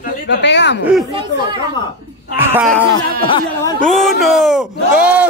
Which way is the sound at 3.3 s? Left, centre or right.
Centre.